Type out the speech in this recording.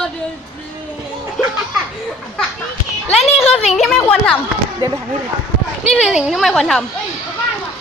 และนี่คือสิ่งที่ไม่ควรทำเดี๋ยวไปทางนี้เลยนี่คือสิ่งที่ไม่ควรทำ